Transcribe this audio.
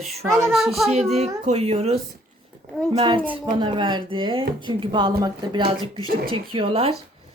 Şu an şişirdik, koyuyoruz. Mert bana verdi. Çünkü bağlamakta birazcık güçlük çekiyorlar.